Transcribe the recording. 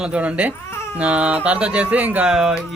చూడండి. తర్వాత వచ్చేసి ఇంకా.